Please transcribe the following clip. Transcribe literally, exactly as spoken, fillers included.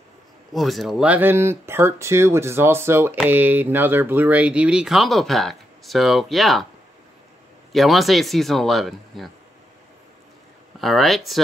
what was it, eleven part two, which is also another Blu-ray D V D combo pack. So, yeah. Yeah, I wanna say it's season eleven. Yeah. All right, so.